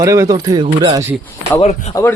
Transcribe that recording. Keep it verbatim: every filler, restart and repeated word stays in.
ঘরের ভেতর থেকে ঘুরে আসি। আবার আবার।